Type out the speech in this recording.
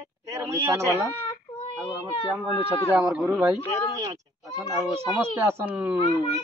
ଲିସାନ ବାଲା, ଆଉ ଆମର ଶ୍ୟାମ ବନ୍ଧୁ ଛତ୍ରିଆ, ଆମର ଗୁରୁ ଭାଇ ଅଛନ୍। ଆଉ ସମସ୍ତେ ଆସନ୍।